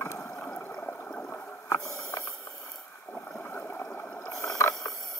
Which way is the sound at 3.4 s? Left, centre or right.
Left.